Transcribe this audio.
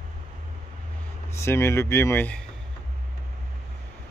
Всеми любимый.